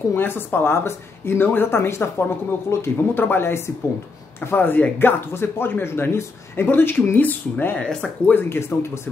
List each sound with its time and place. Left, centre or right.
0.1 s speech: left
7.8 s speech: centre
8.3 s speech: left